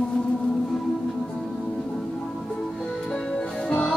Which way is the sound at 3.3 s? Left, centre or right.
Left.